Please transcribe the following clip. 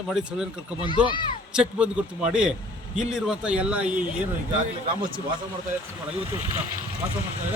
ಮಾಡಿ ಸರ್ವೇನ ಕರ್ಕೊಂಬಂದು ಚೆಕ್ ಬಂದು ಗುರುತು ಮಾಡಿ ಇಲ್ಲಿರುವಂಥ ಎಲ್ಲ ಈ ಏನು ಈಗಾಗಲೇ ಗ್ರಾಮಸ್ಥರು ವಾಸ ಮಾಡ್ತಾ ಇದ್ದಾರೆ, ಸುಮಾರು 50 ವರ್ಷದಿಂದ ವಾಸ ಮಾಡ್ತಾ ಇದ್ದಾರೆ.